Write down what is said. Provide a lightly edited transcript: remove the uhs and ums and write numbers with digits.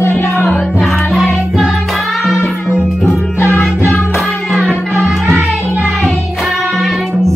चालायचं नाही, तुमचा जमाना करायला नाही.